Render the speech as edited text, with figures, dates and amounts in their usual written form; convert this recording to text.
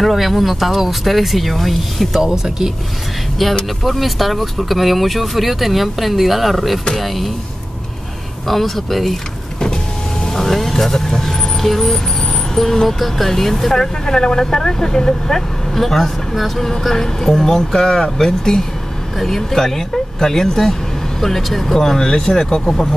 Lo habíamos notado ustedes y yo y todos aquí. Ya vine por mi Starbucks porque me dio mucho frío. Tenían prendida la refri ahí. Vamos a pedir. A ver. Quiero un moca caliente. Starbucks, buenas tardes, ¿se atiende usted? Moca, me das un moca 20. Un moca 20. Caliente. Caliente. Con leche de coco. Con leche de coco, por favor.